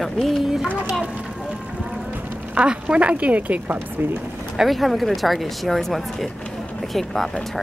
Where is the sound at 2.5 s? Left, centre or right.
Right.